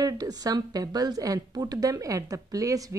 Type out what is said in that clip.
Some pebbles and put them at the place.